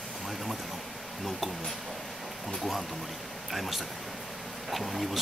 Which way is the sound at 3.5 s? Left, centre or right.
Centre.